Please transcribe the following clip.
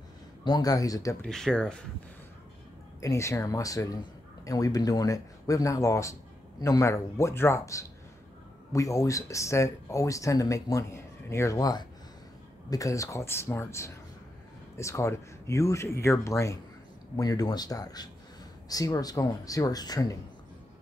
One guy, he's a deputy sheriff, and he's here in my city, and we've been doing it. We have not lost, no matter what drops. We always tend to make money, and here's why. Because it's called smarts. It's called use your brain when you're doing stocks. See where it's going. See where it's trending.